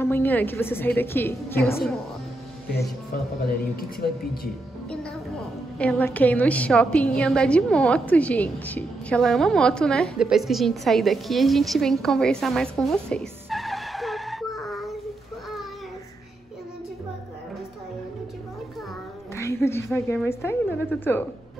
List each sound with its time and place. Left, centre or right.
0.0 s a woman's voice: centre
3.5 s speech: left
5.8 s a woman's voice: centre
19.3 s a sound: centre
19.9 s a woman's voice: centre